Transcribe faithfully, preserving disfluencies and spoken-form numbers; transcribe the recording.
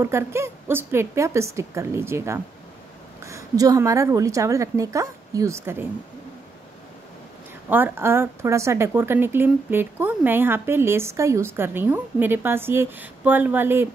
करके उस प्लेट पे आप स्टिक कर लीजिएगा, जो हमारा रोली चावल रखने का यूज़ करें। और, और थोड़ा सा डेकोर करने के लिए प्लेट को मैं यहाँ पे लेस का यूज़ कर रही हूँ। मेरे पास ये पर्ल वाले।